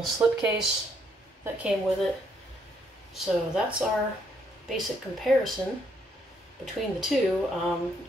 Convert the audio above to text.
Slipcase that came with it. So that's our basic comparison between the two.